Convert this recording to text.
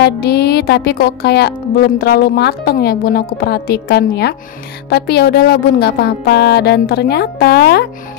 Jadi, tapi kok kayak belum terlalu mateng ya bun, aku perhatikan ya. Tapi ya udahlah bun, nggak apa-apa. Dan ternyata